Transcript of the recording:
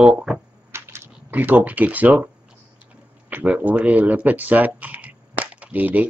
Pas plus compliqué que ça. Je vais ouvrir le petit sac des dés.